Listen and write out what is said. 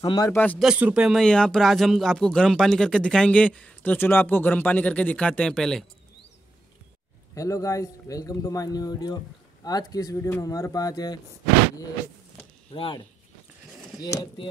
हमारे पास 10 रुपये में यहाँ पर आज हम आपको गर्म पानी करके दिखाएंगे। तो चलो आपको गर्म पानी करके दिखाते हैं पहले। Hello guys, welcome to my new video. आज की इस वीडियो में हमारे पास है ये राड, ये है।